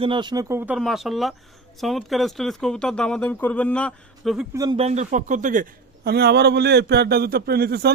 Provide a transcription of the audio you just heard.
জেনারেশনের কবুতর, মাশাল্লাহ চমৎকার স্টাইলিশ কবুতর, দামাদামি করবেন না। রফিক পিজন ব্র্যান্ডের পক্ষ থেকে আমি আবারও বলি, এই পেয়ারটা যদি আপনি নিতে চান।